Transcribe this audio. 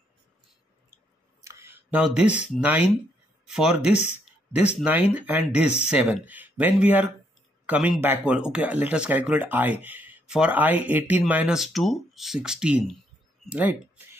Now this 9 for this 9 and this 7. When we are coming backward, okay, let us calculate I. For I, 18 minus 2, 16, right?